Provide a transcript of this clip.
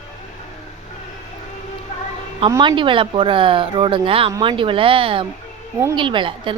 அம்மாண்டி விலை போகிற ரோடுங்க. அம்மாண்டி விலை, மூங்கில் விலை.